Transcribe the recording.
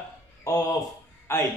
of 8.